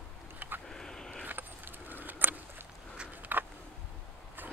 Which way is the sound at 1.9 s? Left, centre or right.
Right.